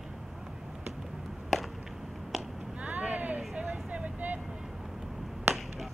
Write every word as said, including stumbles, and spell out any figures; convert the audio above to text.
Nice. Stay with it, stay with it.